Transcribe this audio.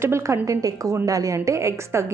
Vegetable content ఎక్కువ ఉండాలి అంటే ఎగ్స్.